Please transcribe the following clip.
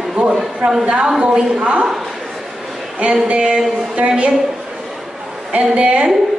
Go from down going up, and then turn it, and then.